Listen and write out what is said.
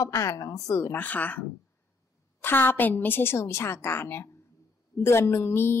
อ่านหนังสือนะคะ ถ้าเป็นไม่ใช่เชิงวิชาการเนี่ย เดือนนึงนี่